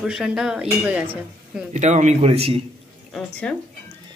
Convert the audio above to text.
পোর্শনটা ইয়ে হয়ে গেছে। এটাও আমি করেছি। আচ্ছা।